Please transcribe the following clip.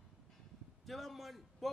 Tebamanyi.